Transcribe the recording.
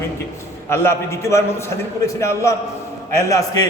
আল্লাহ আপনি দ্বিতীয়বার মতো স্বাধীন করেছেন আল্লাহ। আল্লাহ আজকে।